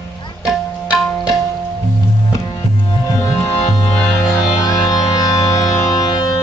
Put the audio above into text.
(no speech)